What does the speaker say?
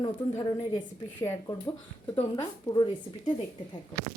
নতুন ধরনের recipe share করব, তো তোমরা পুরো রেসিপিটা দেখতে থাকো।